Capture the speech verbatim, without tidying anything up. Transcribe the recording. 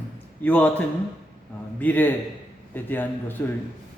이와 같은 어, 미래에 대한 것을.